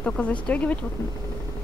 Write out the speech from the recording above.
Только застегивать вот.